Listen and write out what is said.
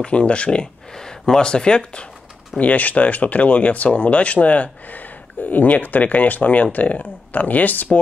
Руки не дошли. Mass Effect, я считаю, что трилогия в целом удачная. Некоторые, конечно, моменты там есть спорные.